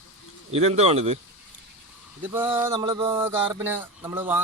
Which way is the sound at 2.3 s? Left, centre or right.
Centre.